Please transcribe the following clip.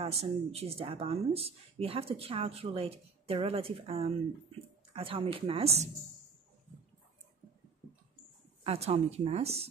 Which is the abundance. We have to calculate the relative atomic mass.